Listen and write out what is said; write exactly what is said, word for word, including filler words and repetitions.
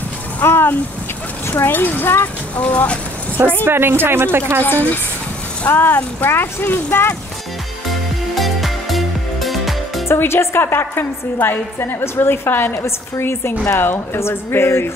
Um, Trey's back a lot. So Trey, spending time with the cousins. Um, Braxton's back. So we just got back from ZooLights and it was really fun. It was freezing though. It, it was, was really very